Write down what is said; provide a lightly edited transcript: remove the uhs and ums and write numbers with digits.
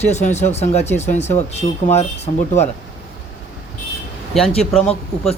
स्वयंसेवक संघाचे स्वयंसेवक शिवकुमार संबुटवार यांची प्रमुख उपस्थिती.